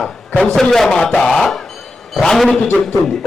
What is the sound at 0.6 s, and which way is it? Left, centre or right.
Speech, centre.